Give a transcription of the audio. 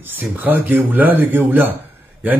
Simcha Geula le Geula. Yani.